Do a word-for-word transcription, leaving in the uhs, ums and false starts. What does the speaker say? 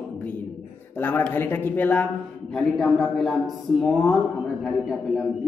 Green. তাহলে আমরা ভ্যালিটা কি পেলাম? ভ্যালিটা আমরা পেলাম স্মল, আমরা ভ্যালিটা পেলাম।